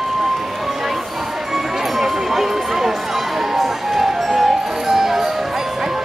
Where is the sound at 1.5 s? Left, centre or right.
Centre.